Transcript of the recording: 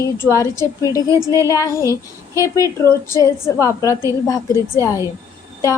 ज्वारीचे पीठ घेतलेले आहे. हे पीठ रोजचेच वापरातील भाकरीचे आहे. त्या.